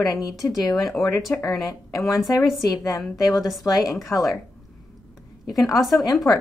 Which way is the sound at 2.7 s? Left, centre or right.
Left.